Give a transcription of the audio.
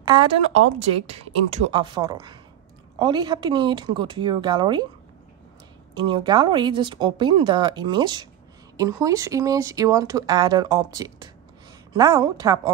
Add an object into a photo. All you have to need, go to your gallery. In your gallery, just open the image in which image you want to add an object. Now tap